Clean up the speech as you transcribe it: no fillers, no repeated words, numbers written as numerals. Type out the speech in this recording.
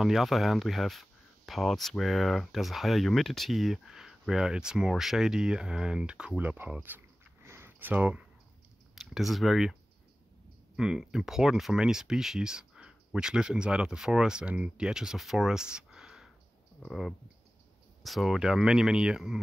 On the other hand, we have parts where there's a higher humidity, where it's more shady and cooler parts. So this is very important for many species which live inside of the forest and the edges of forests. So there are many, many